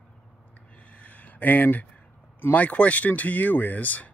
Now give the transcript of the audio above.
And my question to you is,